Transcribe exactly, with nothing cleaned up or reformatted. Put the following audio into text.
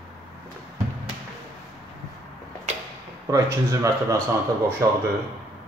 Bura ikinci mərtəbənin sanitar qovşağıdır.